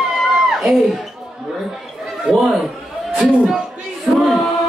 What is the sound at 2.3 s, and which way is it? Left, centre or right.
Speech, centre.